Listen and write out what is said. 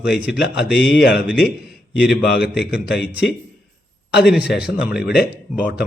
തയ്ച്ചിട്ടുള്ള അതേ അളവിൽ ഈ ഒരു ഭാഗത്തേക്കും തയ്ച്ച് അതിനുശേഷം നമ്മളിവിടെ ബോട്ടം.